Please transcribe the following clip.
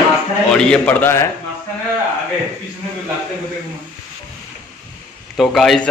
और ये पर्दा है। तो गाइस।